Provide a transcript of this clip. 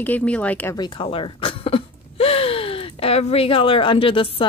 Gave me like every color. Every color under the sun.